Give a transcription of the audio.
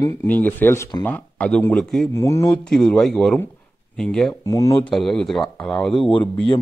நீங்கள் சேல்ஸ் பண்ணால் அது உங்களுக்கு 320 ரூபாய்க்கு வரும். நீங்கள் 360 ரூபாய்க்கு விற்றுக்கலாம். அதாவது ஒரு பிஎம்.